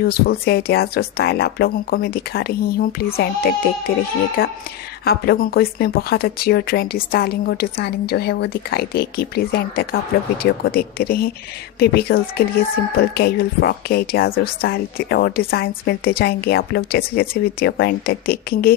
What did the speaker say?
Useful से ideas और style आप लोगों को मैं दिखा रही हूँ। प्लीज़ एंड तक देखते रहिएगा। आप लोगों को इसमें बहुत अच्छी और ट्रेंडी स्टाइलिंग और डिज़ाइनिंग जो है वो दिखाई देगी। प्लीज़ एंड तक आप लोग वीडियो को देखते रहें। बेबी गर्ल्स के लिए simple casual frock के आइडियाज़ और स्टाइल और डिज़ाइंस मिलते जाएंगे। आप लोग जैसे जैसे वीडियो को एंड तक देखेंगे।